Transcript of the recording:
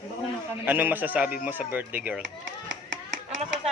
Ano masasabi mo sa birthday girl? Ang masasabi